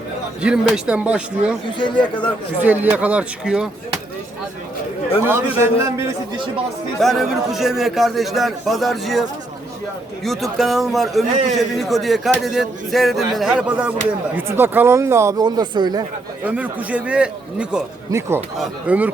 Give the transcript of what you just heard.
25'ten başlıyor. 150'ye kadar. 150'ye kadar çıkıyor. Ömür Abi benden birisi dişi bastı. Ben Ömür Kuşevi'ye kardeşler, pazarcıyım. YouTube kanalım var. Ömür Kuşevi Niko diye kaydedin. Seyredin beni. Her pazar buradayım ben. YouTube'da kanalın ne abi, onu da söyle. Ömür Kuşevi Niko. Niko. Ömür.